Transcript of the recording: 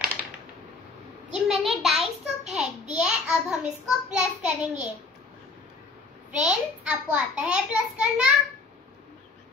ये मैंने डाइस तो फेंक दिया है, अब हम इसको प्लस करेंगे। फ्रेंड्स, आपको आता है प्लस करना?